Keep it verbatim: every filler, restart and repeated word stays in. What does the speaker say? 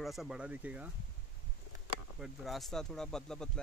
थोड़ा सा बड़ा दिखेगा, बट रास्ता थोड़ा पतला पतला।